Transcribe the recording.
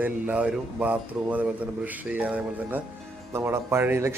എല്ലാവരും ബാത്റൂം, അതേപോലെ തന്നെ ബ്രഷ് ചെയ്യുക, അതേപോലെ തന്നെ നമ്മുടെ പഴയ.